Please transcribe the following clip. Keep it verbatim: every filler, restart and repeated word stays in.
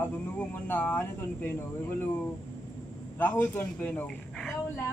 కాదు, నువ్వు మొన్న ఆయనతో పోయినావు, ఎవరు, రాహుల్తో పోయినావు. రాహులా?